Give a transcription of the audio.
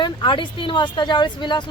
2:30-3 वाजता ज्यावेळेस विलास.